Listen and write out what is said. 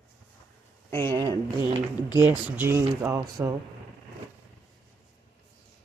And then Guess jeans also.